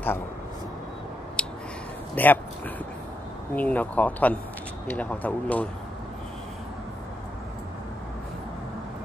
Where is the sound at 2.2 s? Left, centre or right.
Centre.